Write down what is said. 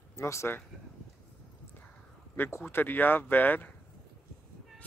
No sé. Me gustaría ver.